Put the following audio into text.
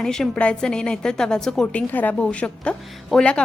शिंपडायचं नाही, नाहीतर तव्याचं कोटिंग खराब होऊ शकतं. ओल्या.